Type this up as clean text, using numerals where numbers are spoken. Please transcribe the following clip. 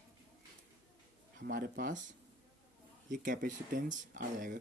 हमारे पास ये कैपेसिटेंस आ जाएगा।